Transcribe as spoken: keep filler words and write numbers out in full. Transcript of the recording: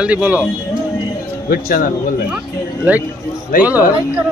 जल्दी बोलो, good channel बोल। लाइक। लाइक।